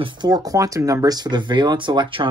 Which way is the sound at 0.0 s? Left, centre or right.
Centre.